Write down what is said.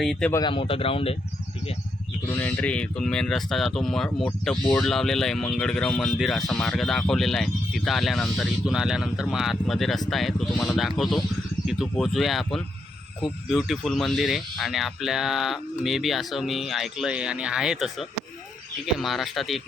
इथे बघा, मोठं ग्राउंड आहे, ठीक आहे. इकडून एंट्री, इथून मेन रस्ता जातो. मोठं बोर्ड लावलेलं आहे, मंगळग्रह मंदिर असा मार्ग दाखवलेला आहे. तिथं आल्यानंतर, इथून आल्यानंतर मग आतमध्ये रस्ता आहे, तो तुम्हाला दाखवतो. तिथून पोहोचूया आपण. खूप ब्युटिफुल मंदिर आहे आणि आपल्या मे बी असं मी ऐकलं आहे आणि आहे तसं, ठीक आहे. महाराष्ट्रात एक.